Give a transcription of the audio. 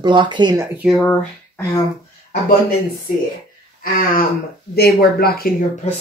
Blocking your abundancy. They were blocking your